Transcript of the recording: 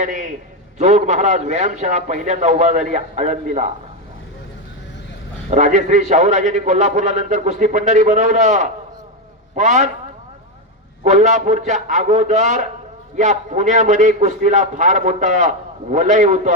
आणि जोग महाराज व्यायामशाळा पहिल्यांदा उभा झाली आळंदीला. राजश्री शाहूराजांनी कोल्हापूरला नंतर कुस्ती पंढरी बनवलं, पण कोल्हापूरच्या अगोदर या पुण्यामध्ये कुस्तीला फार मोठं वलय होतं.